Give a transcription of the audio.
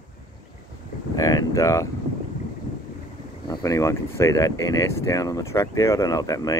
And I don't know if anyone can see that NS down on the track there. I don't know what that means.